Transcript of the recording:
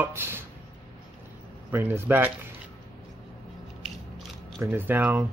Bring this back. Bring this down.